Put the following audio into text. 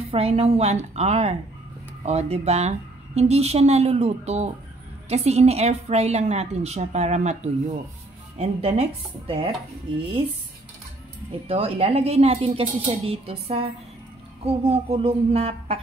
Fry ng 1 hour. O, 'di ba? Hindi siya naluluto. Kasi ini-air fry lang natin siya para matuyo. And the next step is, ito, ilalagay natin kasi siya dito sa kumukulong na.